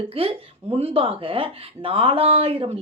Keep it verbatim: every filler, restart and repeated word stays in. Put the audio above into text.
முன்பாக நாலாயிரம்.